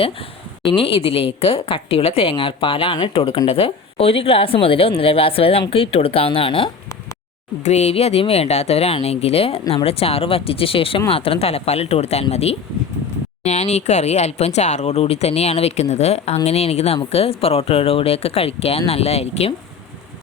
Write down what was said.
ഇനി ഇതിലേക്ക് കട്ടിയുള്ള തേങ്ങാപ്പാലാണ് ഇട്ട് കൊടുക്കേണ്ടത്. 1 ഗ്ലാസ് മുതൽ 1.5 ഗ്ലാസ് വരെ നമുക്ക് ഇട്ട് കൊടുക്കാവുന്നതാണ്. ഗ്രേവി അധികം വേണ്ടാത്തവരാണെങ്കിൽ നമ്മുടെ ചാറ് വറ്റിച്ച ശേഷം മാത്രം തലപ്പാൽ ഇട്ട് കൊടുത്താൽ മതി. ഞാൻ ഈ കറി അല്പം ചാറോടുകൂടി തന്നെയാണ് വെക്കുന്നത്. അങ്ങനെയാണെങ്കിൽ നമുക്ക് പൊറോട്ടയോട് കൂടെയൊക്കെ കഴിക്കാൻ നല്ലതായിരിക്കും.